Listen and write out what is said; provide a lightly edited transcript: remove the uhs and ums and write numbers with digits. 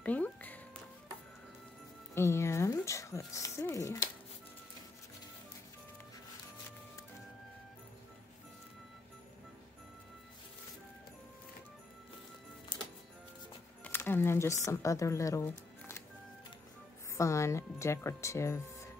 And let's see. And then just some other little fun decorative